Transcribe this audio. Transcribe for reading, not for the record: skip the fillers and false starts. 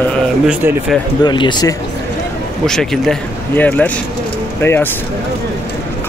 Müzdelife bölgesi bu şekilde yerler beyaz.